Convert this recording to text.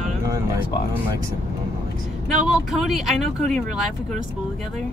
No one likes him. No one likes him. No, well, Cody, I know Cody in real life. We go to school together.